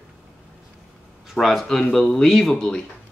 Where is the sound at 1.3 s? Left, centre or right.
Centre.